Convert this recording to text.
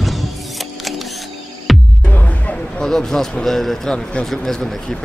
Pa dobro, znali smo da je Travnik nezgodna ekipa.